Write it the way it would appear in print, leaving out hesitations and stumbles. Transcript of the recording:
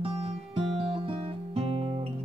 (no speech)